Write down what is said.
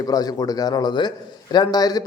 പ്രാവശ്യം കൊടുക്കാനുള്ളത്. 2000.